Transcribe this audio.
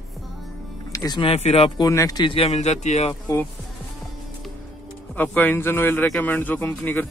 इसमें फिर आपको नेक्स्ट चीज क्या मिल जाती है, आपको आपका engine oil recommend जो कंपनी करती।